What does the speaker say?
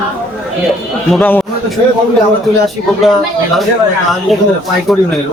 মোটামুটি। আমরা চলে আসি বগুড়া পাইকারি।